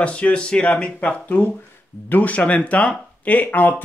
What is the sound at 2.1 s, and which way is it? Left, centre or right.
Speech, left.